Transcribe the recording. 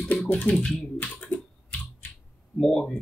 Estou me confundindo. Morre.